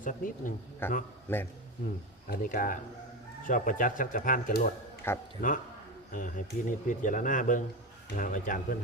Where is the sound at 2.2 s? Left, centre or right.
Left.